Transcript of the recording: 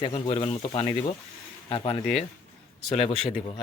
এখন পরিমাণ মতো পানি দিব, আর পানি দিয়ে চুলায় বসিয়ে দিব।